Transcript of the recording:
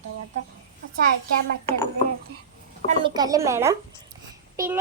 ഇങ്ങനത്തെ ചായക്കാൻ പറ്റുന്ന അമ്മിക്കല്ലും വേണം. പിന്നെ.